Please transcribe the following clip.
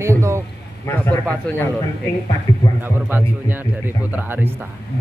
Ini untuk dapur pacunya lur. Ini dapur pacunya dari Putra Arista.